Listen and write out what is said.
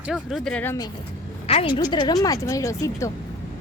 જો રુદ્ર રમે છે, આવીને રુદ્ર રમવા જ મળ્યો સીધો.